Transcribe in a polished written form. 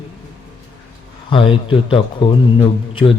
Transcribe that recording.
হয়তো তখন নুব্জ।